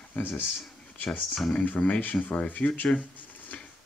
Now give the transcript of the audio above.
This is just some information for the future.